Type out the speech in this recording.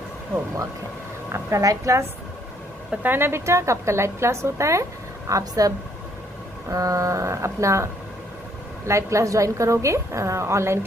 Homework है। आपका live class पता है ना बेटा, आपका लाइव क्लास होता है, आप सब अपना live class join करोगे, ऑनलाइन।